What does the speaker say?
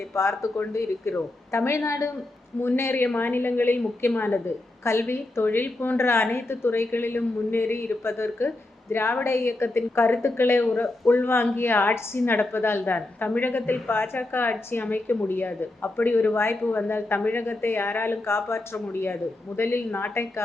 பார்த்து கொண்டு இருக்கிறோம். தமிழ்நாடு முன்னேறிய மாநிலங்களில் முக்கியமானது. கல்வி, தொழில் போன்ற அனைத்து துறைகளிலும் முன்னேறி இருப்பதற்கு திராவிட இயக்கத்தின் கருத்துக்களை உள்வாங்கிய ஆட்சி நடப்பதால் தான். தமிழகத்தில் பாஜக ஆட்சி அமைக்க முடியாது. அப்படி ஒரு வாய்ப்பு வந்தால் தமிழகத்தை யாராலும் காப்பாற்ற முடியாது. முதலில் நாட்டை.